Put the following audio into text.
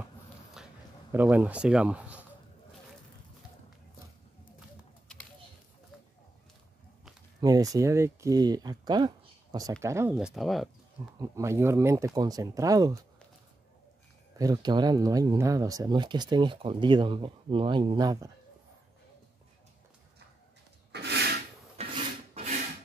Pero bueno, sigamos. Me decía de que acá, o sea, acá era donde estaba mayormente concentrados, pero que ahora no hay nada, o sea, no es que estén escondidos, no hay nada.